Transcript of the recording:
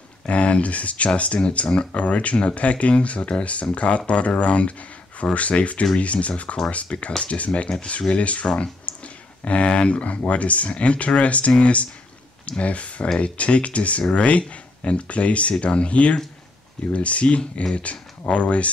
And this is just in its original packing, so there's some cardboard around for safety reasons, of course, because this magnet is really strong. And what is interesting is, if I take this array and place it on here, you will see it always